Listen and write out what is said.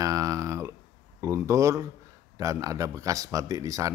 Luntur dan ada bekas batik di sana.